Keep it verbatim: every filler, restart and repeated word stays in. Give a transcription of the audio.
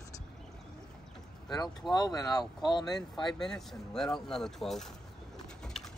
Let out twelve, and I'll call them in five minutes and let out another twelve.